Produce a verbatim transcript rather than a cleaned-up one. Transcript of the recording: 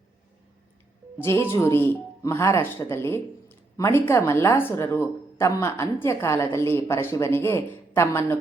ಜೇಜೂರಿ ಮಹಾರಾಷ್ಟ್ರದಲ್ಲಿ ಮಣಿಕ ಮಲ್ಲಾಸುರರು ತಮ್ಮ ಅಂತ್ಯಕಾಲದಲ್ಲಿ ಪರಶಿವನಿಗೆ ತಮ್ಮನ್ನು.